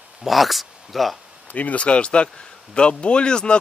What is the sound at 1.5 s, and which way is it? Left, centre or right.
Speech, left.